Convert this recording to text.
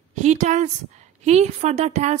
He further tells